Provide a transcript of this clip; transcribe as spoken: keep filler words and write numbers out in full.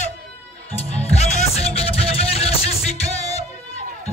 Ɛma nsɛm bebrebe nyɛ hye sika.